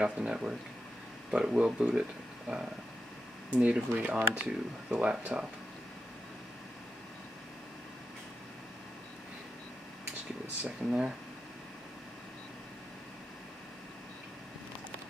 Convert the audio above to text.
Off the network, but it will boot it natively onto the laptop. Just give it a second there.